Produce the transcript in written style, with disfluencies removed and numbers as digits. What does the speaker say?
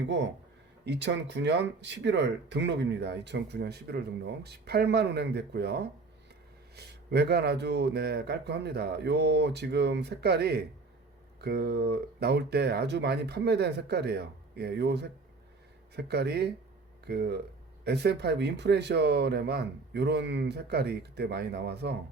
이고 2009년 11월 등록입니다. 2009년 11월 등록 18만 운행됐고요. 외관 아주 깔끔합니다. 요 지금 색깔이 그 나올 때 아주 많이 판매된 색깔이에요. 예, 요 색깔이 그 SM5 임프레션에만 요런 색깔이 그때 많이 나와서.